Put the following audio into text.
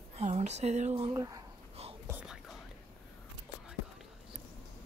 I don't want to stay there longer. Oh my god. Oh my god, guys.